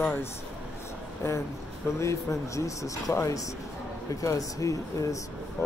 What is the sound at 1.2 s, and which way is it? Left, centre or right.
Speech, left.